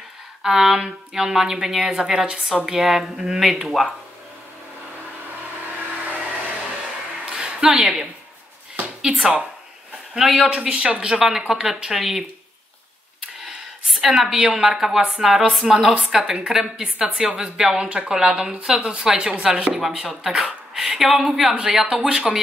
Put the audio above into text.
I on ma niby nie zawierać w sobie mydła. No nie wiem. I co? No i oczywiście odgrzewany kotlet, czyli z Enabią, marka własna Rossmannowska, ten krem pistacjowy z białą czekoladą. No co to, słuchajcie, uzależniłam się od tego. Ja wam mówiłam, że ja to łyżką.